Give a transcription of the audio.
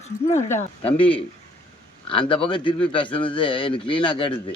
சும்மா இருடா. தம்பி, அந்த பக்கம் திருப்பி பேசுனது எனக்கு க்ளீனாக கேட்டுது.